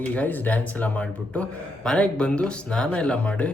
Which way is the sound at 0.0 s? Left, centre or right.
Centre.